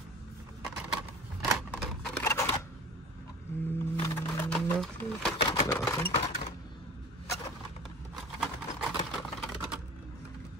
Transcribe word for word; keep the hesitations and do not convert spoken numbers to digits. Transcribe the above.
Nothing. Nothing.